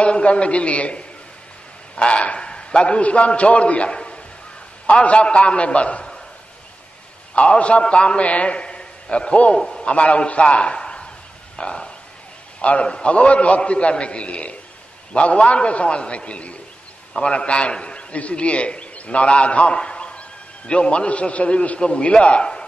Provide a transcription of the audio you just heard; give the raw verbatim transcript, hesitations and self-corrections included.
भजन करने के लिए, हाँ, बाकी उसको हम छोड़ दिया और सब काम में बस, और सब काम में खूब हमारा उत्साह है। हाँ, और भगवत भक्ति करने के लिए, भगवान को समझने के लिए हमारा टाइम नहीं। इसलिए नराधम जो मनुष्य शरीर उसको मिला।